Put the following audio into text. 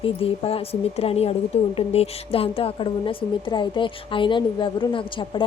దీప సుమిత్రని అడుగుతూ ఉంటుంది. దాంతో అక్కడ ఉన్న సుమిత్ర అయితే అయినా నువ్వెవరు నాకు చెప్పడానికి.